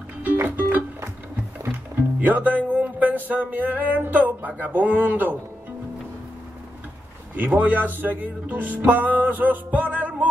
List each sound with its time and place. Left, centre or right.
0.2 s music: right
1.6 s speech: right
7.3 s speech: right